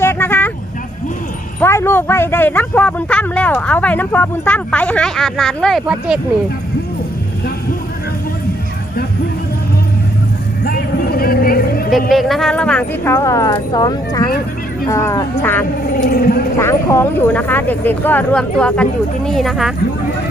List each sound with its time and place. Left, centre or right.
0.0 s vehicle: centre
1.6 s speech: centre
10.6 s a sound: left
12.1 s speech: centre
16.0 s speech: left
16.6 s speech: centre